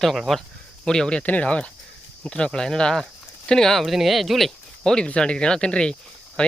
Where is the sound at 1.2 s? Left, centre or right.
Left; by 4.5 s centre.